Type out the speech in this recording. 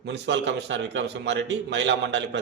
Municipal commissioner Vikram Simha Reddy, మహిళా మండలి.